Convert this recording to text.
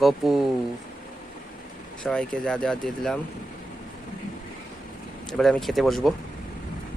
গপু, সবাইকে যা দেওয়া দিয়ে দিলাম। এবারে আমি খেতে বসবো।